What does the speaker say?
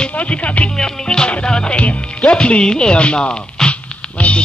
Won't you come pick me up and you go to the hotel? Girl, please, hell no.